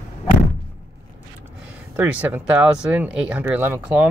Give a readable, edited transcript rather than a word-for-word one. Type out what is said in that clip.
37,811 kilometers.